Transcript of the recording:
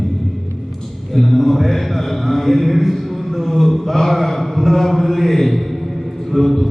ನಮ್ಮ ಪ್ರಯತ್ನ ಅಲ್ಲ, ನಾವು ಏನು ಎಣಿಸಿದ ಒಂದು ಭಾಗ ಕುಂದಾಪುರದಲ್ಲಿ ಇವತ್ತು.